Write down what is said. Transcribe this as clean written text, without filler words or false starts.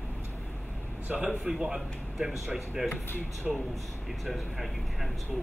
So hopefully what I've demonstrated there is a few tools in terms of how you can talk.